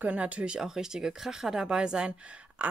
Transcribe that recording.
Können natürlich auch richtige Kracher dabei sein.